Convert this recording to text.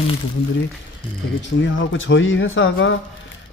부분들이 되게 중요하고 저희 회사가.